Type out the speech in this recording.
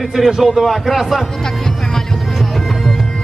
Рыцари желтого окраса. Вот так и поймали, он убежал.